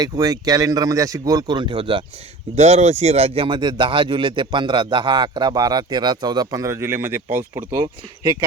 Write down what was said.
एक कॅलेंडरमध्ये अशी गोल करून ठेवत जा. दरवर्षी राज्यामध्ये 10 जुलै ते 15, 10, 11, 12, 13, 14, 15 जुलैमध्ये पाऊस पडतो. हे.